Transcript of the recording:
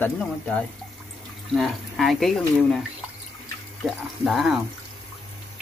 Tỉnh luôn á trời. Nè, 2 kg có nhiêu nè. Đã không?